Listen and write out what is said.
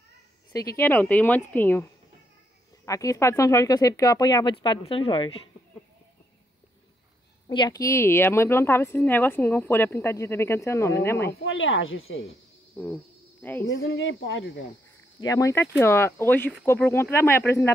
Sei o que que é não, tem um monte de espinho. Aqui espada de São Jorge, que eu sei porque eu apanhava de espada de São Jorge. E aqui a mãe plantava esses negocinhos com folha pintadinha também, que é no seu nome, né, mãe? Uma folhagem isso aí. É isso. Comigo ninguém pode, velho. E a mãe tá aqui, ó. Hoje ficou por conta da mãe apresentar.